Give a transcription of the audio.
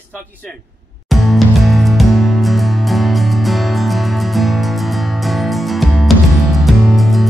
Talk to you soon.